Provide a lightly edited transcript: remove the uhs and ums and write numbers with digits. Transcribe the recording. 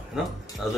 နော်ဒါဆို